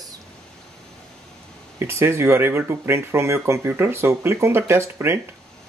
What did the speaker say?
It says you are able to print from your computer. So click on the test print.